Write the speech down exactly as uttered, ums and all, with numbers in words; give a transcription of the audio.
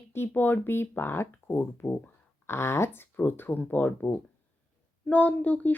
একটি পর্বে পাঠ করব। আজ প্রথম পর্ব। নন্দকিশোর।